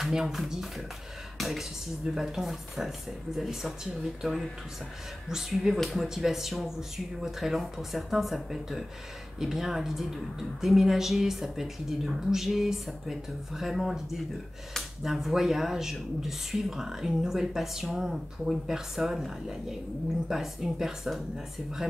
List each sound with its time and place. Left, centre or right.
0.0 s speech: centre